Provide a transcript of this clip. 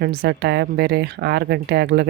Friends, time ಬೇರೆ 6 ಗಂಟೆ ಆಗ್ಲಾಗ.